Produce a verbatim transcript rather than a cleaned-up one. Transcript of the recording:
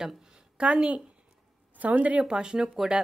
కానీ సౌందర్య పోషణ కూడా.